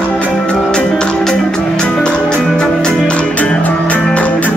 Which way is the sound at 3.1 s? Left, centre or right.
Left.